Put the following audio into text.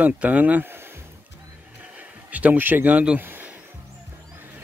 Santana. Estamos chegando.